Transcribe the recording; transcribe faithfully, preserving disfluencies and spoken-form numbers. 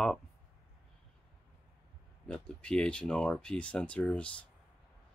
Got the P H and O R P sensors.